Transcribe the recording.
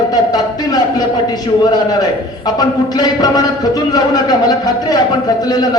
ताकदीनं आपल्या पाठीशी उभं राहणार आहे. आपण कुठल्याही प्रमाणात खचून जाऊ नका. मला खात्री आहे, आपण खचलेलं.